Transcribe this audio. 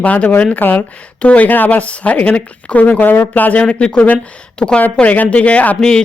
বানাতে পারেন কালার। তো এখানে আবার এখানে ক্লিক করবেন, করার পর প্লাস এখানে ক্লিক করবেন। তো করার পর এখান থেকে আপনি